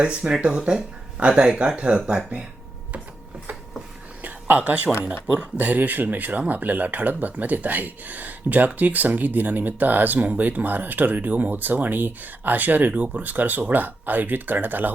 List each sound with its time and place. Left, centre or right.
0.0 s speech: centre
4.2 s a sound: right
5.4 s speech: right